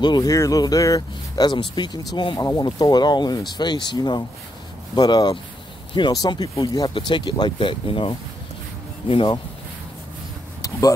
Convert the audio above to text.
Little here, little there. As I'm speaking to him, I don't want to throw it all in his face, you know. But, you know, some people you have to take it like that, you know. But